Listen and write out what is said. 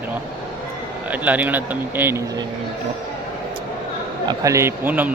મિત્રો, એટલા રીંગણા તમે ક્યાંય નહીં જોયા મિત્રો. આ ખાલી પૂનમ.